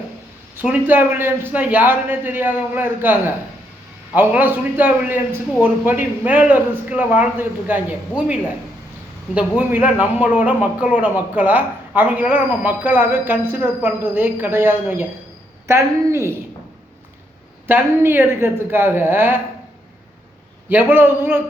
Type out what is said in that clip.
சுனிதா வில்லியம்ஸ்னால் யாருன்னே தெரியாதவங்களாம் இருக்காங்க. அவங்களாம் சுனிதா வில்லியம்ஸுக்கு ஒரு படி மேலே ரிஸ்கில் வாழ்ந்துக்கிட்டு இருக்காங்க பூமியில். இந்த பூமியில் நம்மளோட மக்களோட மக்களாக அவங்களெல்லாம் நம்ம மக்களாகவே கன்சிடர் பண்ணுறதே கிடையாதுன்னு வைங்க. தண்ணி எடுக்கிறதுக்காக எவ்வளோ தூரம்.